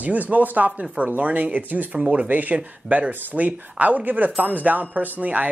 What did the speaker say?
Used most often for learning, it's used for motivation, better sleep. I would give it a thumbs down personally. I